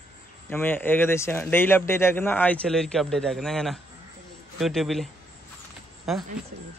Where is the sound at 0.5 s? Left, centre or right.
Centre.